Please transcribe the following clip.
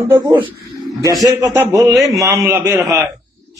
ঘুষ, দেশের কথা বললে মামলা বের হয়।